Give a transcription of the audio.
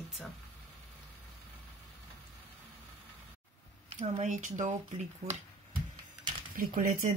Am aici două pliculețe.